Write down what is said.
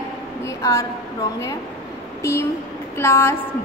We are wrong है। Team, class.